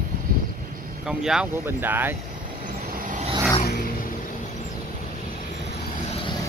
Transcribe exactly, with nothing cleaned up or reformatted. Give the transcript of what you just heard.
Công giáo của Bình Đại.